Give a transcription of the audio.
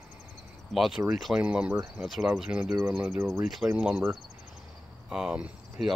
Lots of reclaimed lumber. That's what I was going to do. I'm going to do a reclaimed lumber. He